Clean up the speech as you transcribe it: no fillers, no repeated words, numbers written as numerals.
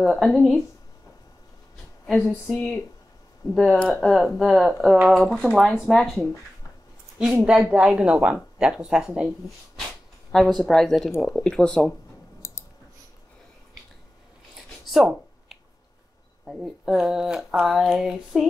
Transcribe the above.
Underneath, as you see, the bottom lines matching. Even that diagonal one. That was fascinating. I was surprised that it was so. So, I think.